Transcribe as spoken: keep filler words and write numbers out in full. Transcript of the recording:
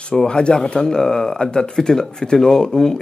So haajaka tan addat fitina fitina o ɗum.